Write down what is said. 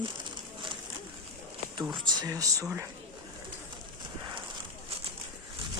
Турция соль.